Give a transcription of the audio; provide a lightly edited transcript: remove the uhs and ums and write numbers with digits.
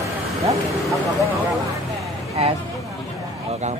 Ya? S. Oh, Kang.